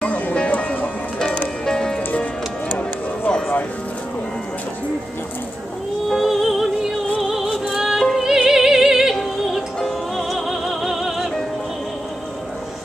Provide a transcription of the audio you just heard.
O mio babbino caro.